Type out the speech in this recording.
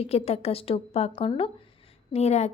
ಇದಕ್ಕೆ ತಕ್ಕಷ್ಟು ಉಪ್ಪು ಹಾಕ್ಕೊಂಡು ನೀರು ಹಾಕಿ.